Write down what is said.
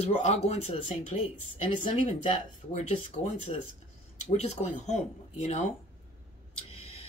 We're all going to the same place. And it's not even death. We're just going to this, we're just going home, you know?